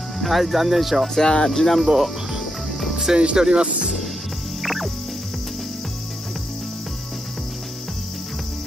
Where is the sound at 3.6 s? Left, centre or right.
Right.